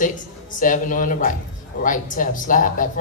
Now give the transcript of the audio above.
6, 7 on the right. Right tap, slide back.